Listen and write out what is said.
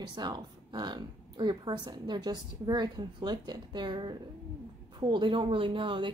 Yourself, or your person. They're just very conflicted. They're pulled. They don't really know. They